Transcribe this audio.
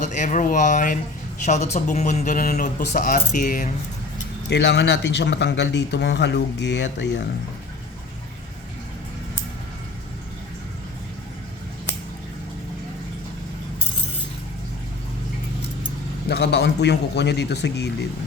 Everyone. Shoutout sa buong mundo na nanonood po sa atin. Kailangan natin siya matanggal dito, mga kalugit. Ayan. Nakabaon po yung kuko niya dito sa gilid.